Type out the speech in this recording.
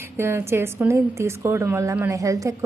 చేసుకుని తీసుకోవడం వల్ల మన హెల్త్ ఎక్కువ.